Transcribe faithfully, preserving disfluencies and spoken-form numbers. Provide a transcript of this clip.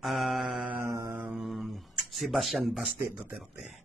Um, Sebastian Baste Duterte.